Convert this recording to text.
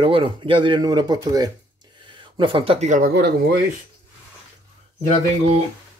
Pero bueno, ya diré el número puesto que es. Una fantástica albacora, como veis. Ya la tengo.